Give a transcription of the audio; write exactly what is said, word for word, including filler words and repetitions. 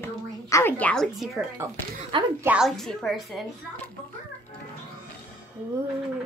I'm a galaxy person. Oh, I'm a galaxy person. Ooh.